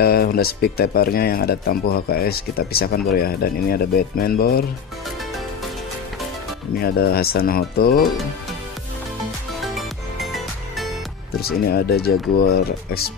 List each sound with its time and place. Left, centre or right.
0.0 s speech: left
6.8 s speech: left
9.8 s music: centre
11.3 s speech: left